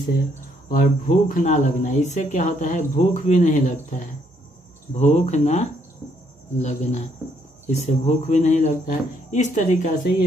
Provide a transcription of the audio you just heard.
से। और भूख ना लगना, इससे क्या होता है, भूख भी नहीं लगता है, भूख ना लगना, इससे भूख भी नहीं लगता है। इस तरीका से ये।